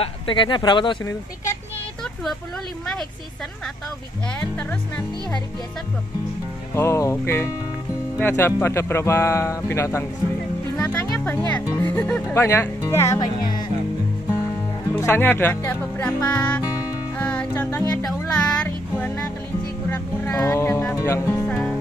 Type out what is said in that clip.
Tiketnya berapa tuh sini? Tiketnya itu 25 high season atau weekend, terus nanti hari biasa 20. Oh, oke. Ini ada berapa binatang di sini? Binatangnya banyak. Banyak? Ya, banyak. Rusanya ada? Ada beberapa, contohnya ada ular, iguana, kelinci, kura-kura, ada kambing, rusa.